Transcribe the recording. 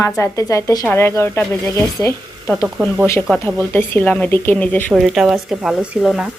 মা যাইতে যাইতে 11:30 বেজে গেছে, ততক্ষণ বসে কথা বলতেছিলাম। এদিকে নিজের শরীরটাও আজকে ভালো ছিল না।